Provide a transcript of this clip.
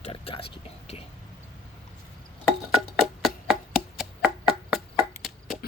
Dekat-dekat sikit. Okey.